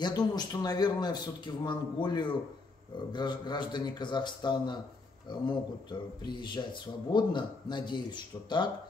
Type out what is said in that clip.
Я думаю, что, наверное, все-таки в Монголию граждане Казахстана могут приезжать свободно. Надеюсь, что так.